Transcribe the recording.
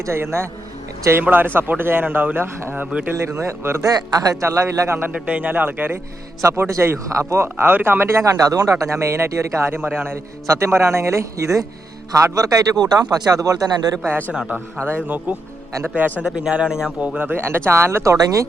ചെയ്യുമ്പോൾ ആരും സപ്പോർട്ട് ചെയ്യാനുണ്ടാവില്ല. വീട്ടിലിരുന്ന് വെറുതെ ചള്ളവില്ല കണ്ടന്റ് ഇട്ട് കഴിഞ്ഞാൽ ആൾക്കാർ സപ്പോർട്ട് ചെയ്യും. അപ്പോൾ ആ ഒരു കമൻറ്റ് ഞാൻ കണ്ടു. അതുകൊണ്ടാട്ടോ ഞാൻ മെയിനായിട്ട് ഈ ഒരു കാര്യം പറയുകയാണെങ്കിൽ, സത്യം പറയുകയാണെങ്കിൽ ഇത് ഹാർഡ് വർക്കായിട്ട് കൂട്ടാം, പക്ഷേ അതുപോലെ തന്നെ എന്റെ ഒരു പാഷനാട്ടോ. അതായത് നോക്കൂ, എന്റെ പാഷന്റെ പിന്നാലെയാണ് ഞാൻ പോകുന്നത്. എന്റെ ചാനൽ തുടങ്ങി.